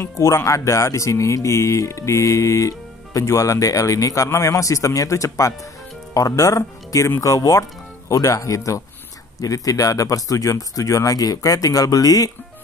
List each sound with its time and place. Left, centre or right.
0.2 s speech: left